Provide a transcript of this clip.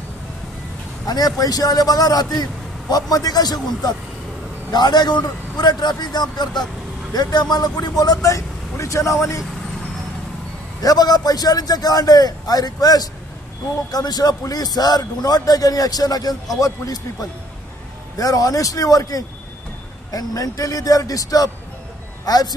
आणि हे पैसेवाले बघा, रात्री पबमध्ये कसे घुमतात, गाड्या घेऊन पुरे ट्रॅफिक जाम करतात. ते टायमाला कुणी बोलत नाही पोलीसच्या नावाने. हे बघा, पैशावाल्यांचे कांड आहे. I request to Commissioner Police, sir, do not take any action against our police people. They are honestly working and mentally they are disturb. I have.